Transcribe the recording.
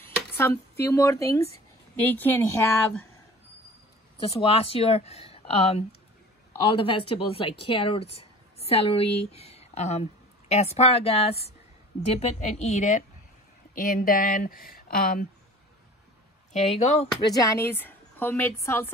Some few more things they can have. Just wash your all the vegetables like carrots, celery, asparagus, dip it and eat it. And then here you go, Rajani's homemade salsa.